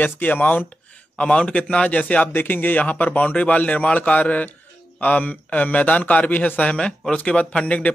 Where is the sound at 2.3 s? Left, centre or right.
Left.